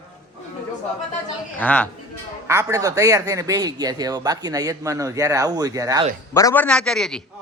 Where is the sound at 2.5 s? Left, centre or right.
Centre.